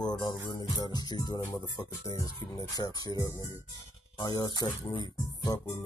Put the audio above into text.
World, all the real niggas out in the street doing their motherfucking things, keeping that trap shit up, nigga. All y'all check me, fuck with me.